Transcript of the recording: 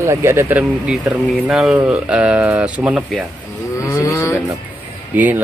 Lagi ada di terminal Sumenep ya. Di sini Sumenep. Ini.